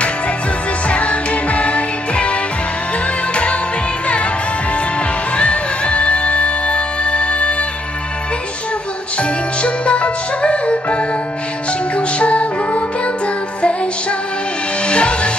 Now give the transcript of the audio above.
在初次相遇那一天，I know you will be back。你是我清晨的翅膀，星空下无边的飞翔。